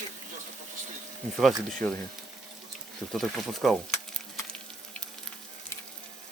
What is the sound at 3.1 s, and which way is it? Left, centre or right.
Speech, centre.